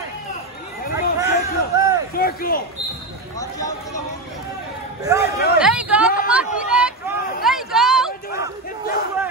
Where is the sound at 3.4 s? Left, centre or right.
Centre.